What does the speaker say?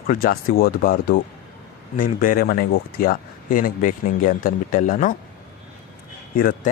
ಮಕ್ಕಳು ಜಾಸ್ತಿ ಓದಬಾರ್ದು, ನೀನು ಬೇರೆ ಮನೆಗೆ ಹೋಗ್ತೀಯಾ, ಏನಕ್ಕೆ ಬೇಕು ನಿನಗೆ ಅಂತಂದ್ಬಿಟ್ಟೆಲ್ಲನೂ ಇರುತ್ತೆ.